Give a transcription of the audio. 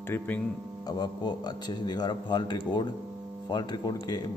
Tripping अब आपको अच्छे से दिखा रहा। फॉल्ट रिकॉर्ड के।